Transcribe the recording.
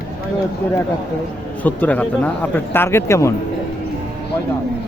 70 71। 70 71 না? আপনার টার্গেট কেমন?